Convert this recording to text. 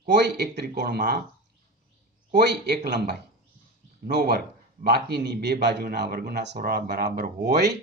કોઈ એક ત્રિકોણમાં કોઈ એક લંબાઈ નો વર્ગ બાકીની બે બાજુના વર્ગોના સરવાળા બરાબર હોય.